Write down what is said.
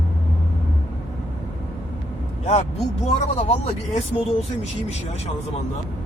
Ya bu arabada vallahi bir S modu olsaymış iyiymiş ya şanzımanda.